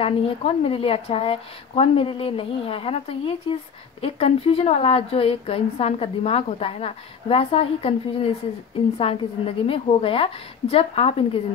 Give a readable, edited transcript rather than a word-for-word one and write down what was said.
है, कौन मेरे लिए अच्छा है, कौन मेरे लिए नहीं है, है ना। तो ये चीज़ एक कन्फ्यूजन वाला जो एक इंसान का दिमाग होता है ना, वैसा ही कन्फ्यूजन इस इंसान की ज़िंदगी में हो गया जब आप इनकी।